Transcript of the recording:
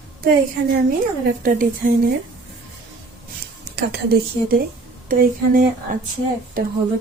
তো এখানে আমি আর একটা ডিজাইনের কাঁথা দেখিয়ে দেই। তো এখানে আছে একটা হলুদ।